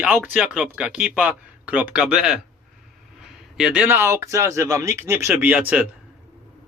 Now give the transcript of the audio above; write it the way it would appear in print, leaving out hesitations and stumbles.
Aukcja.kipa.be. Jedyna aukcja, że wam nikt nie przebija cen.